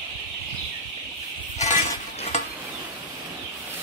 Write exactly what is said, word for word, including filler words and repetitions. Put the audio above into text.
(no speech)